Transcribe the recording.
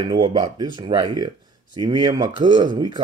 Know about this one right here. See, me and my cousin, we call.